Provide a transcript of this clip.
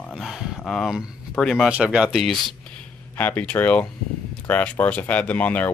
Pretty much I've got these Happytrail crash bars. I've had them on there a